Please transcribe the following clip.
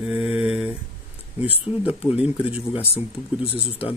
Um estudo da polêmica da divulgação pública dos resultados.